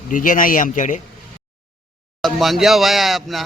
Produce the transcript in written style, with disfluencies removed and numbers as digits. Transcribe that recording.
DJ नाही आहे आमच्याकडे. मंग्या भाई आहे अपना.